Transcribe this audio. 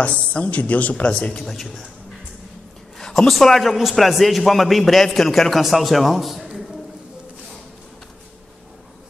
Ação de Deus, o prazer que vai te dar. Vamos falar de alguns prazeres de forma bem breve, que eu não quero cansar os irmãos.